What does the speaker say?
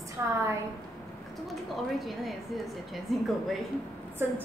菜。怎么这个 original 也是有写全新口味？升。